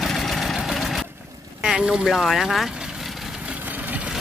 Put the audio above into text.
หนุ่มหล่อนะคะ